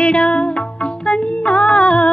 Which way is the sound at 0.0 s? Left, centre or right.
Left.